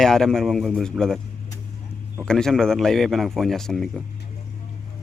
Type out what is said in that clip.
RMR Ongole bulls brother. ఒక నిమిషం brother, live అయిపోయి నాకు ఫోన్ చేస్తాను మీకు.